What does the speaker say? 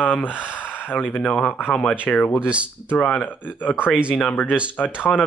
I don't even know how much here. We'll just throw on a crazy number, just a ton of